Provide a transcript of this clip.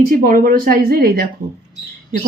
বড় বড় সাইজের, এই দেখো। এরকম।